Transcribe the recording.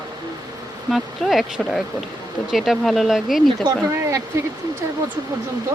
মাত্র 100 টাকা করে। তো যেটা ভালো লাগে নিতে পারেন। কটনের 1 থেকে 3-4 বছর পর্যন্ত।